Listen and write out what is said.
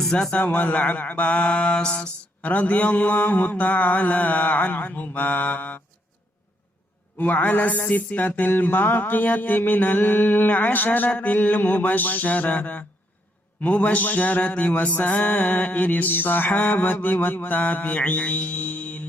والعباس رضي الله تعالى عنهما، وعلى الستة الباقية من العشرة المبشرة وسائر الصحابة والتابعين.